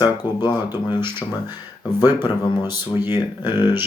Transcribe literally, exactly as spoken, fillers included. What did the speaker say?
Всякого блага, тому якщо ми виправимо свої.